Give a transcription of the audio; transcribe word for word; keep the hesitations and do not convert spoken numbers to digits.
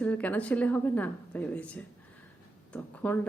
কেন ছেলে হবে না, তাই হয়েছে। তখন।